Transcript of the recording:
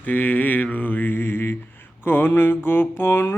রই কোন গোপন।